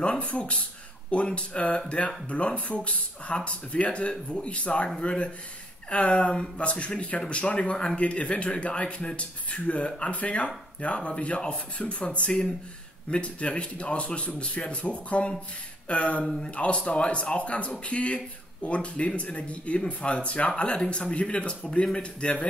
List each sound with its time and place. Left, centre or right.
0.2 s speech: left